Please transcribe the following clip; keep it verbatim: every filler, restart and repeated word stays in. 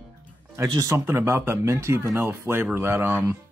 It's just something about that minty vanilla flavor that, um,